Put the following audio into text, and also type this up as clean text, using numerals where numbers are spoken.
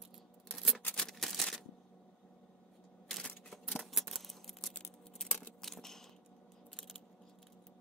(no speech)